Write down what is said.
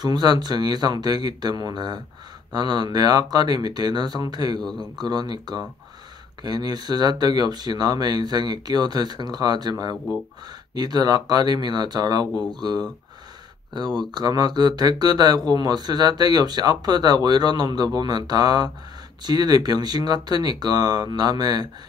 중산층 이상 되기 때문에 나는 내 앞가림이 되는 상태이거든. 그러니까 괜히 쓰잘데기 없이 남의 인생에 끼어들 생각하지 말고 니들 앞가림이나 잘하고 그리고 아마 그 댓글 달고 뭐 쓰잘데기 없이 악플 달고 이런 놈들 보면 다 지들이 병신 같으니까 남의